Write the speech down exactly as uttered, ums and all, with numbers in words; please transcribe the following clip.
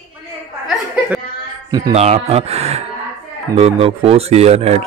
നാ- ഇതൊന്ന് പോസ് ചെയ്യാനായിട്ട്.